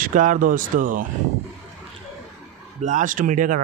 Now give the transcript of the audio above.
नमस्कार दोस्तों, blast media का।